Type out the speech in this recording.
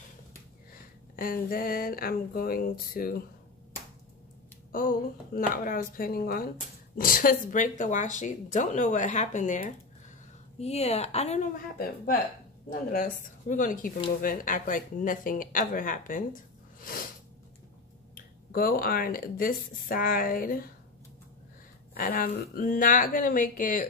And then I'm going to, oh, not what I was planning on. Just break the washi. Don't know what happened there. Yeah, I don't know what happened, but nonetheless, we're going to keep it moving, act like nothing ever happened. Go on this side, and I'm not going to make it